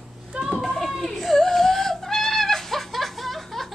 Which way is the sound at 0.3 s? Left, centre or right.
Right.